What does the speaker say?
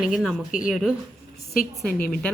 നമുക്ക് ഈ ഒരു 6 സെൻറ്റിമീറ്റർ.